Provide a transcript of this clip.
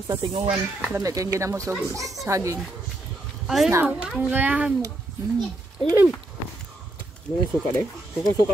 Sa tinguan, lami kay ginamos og saging. Ay, ang gayahan mo. Ano suka de? Suka suka.